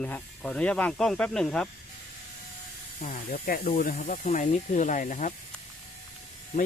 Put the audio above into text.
นะฮะขออนุญาตวางกล้องแป๊บหนึ่งครับ เดี๋ยวแกะดูนะครับว่าข้างในนี้คืออะไรนะครับ ไม่